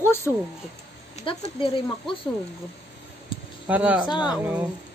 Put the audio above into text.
Kusog. Dapat diri makusog. Para, ano.